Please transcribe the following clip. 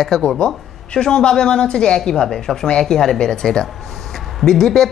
ব্যাখ্যা করব। সুষমভাবে মানে হচ্ছে যে একইভাবে সবসময় একই হারে বেড়েছে, এটা বৃদ্ধি পেয়ে।